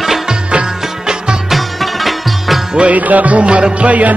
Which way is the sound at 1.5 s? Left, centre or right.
Centre.